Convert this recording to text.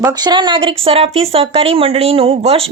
બગસરા નાગરિક સરાફી સહકારી મંડળીનું વર્ષ.